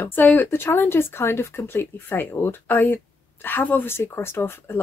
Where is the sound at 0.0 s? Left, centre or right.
Left.